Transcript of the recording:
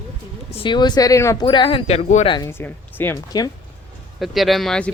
શિવ શરીરમાં પૂરા છે ને ત્યારે ગોરાની સેમ સેમ કેમ અત્યારે એમાં હજી.